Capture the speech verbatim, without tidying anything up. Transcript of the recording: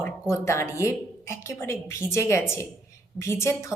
অর্ক দাঁড়িয়ে একেবারে ভিজে গেছে, ভিজে।